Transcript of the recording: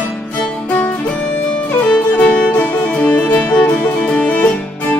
(no speech)